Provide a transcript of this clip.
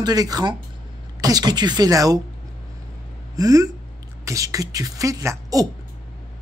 De l'écran. Qu'est-ce que tu fais là-haut? Qu'est-ce que tu fais là-haut?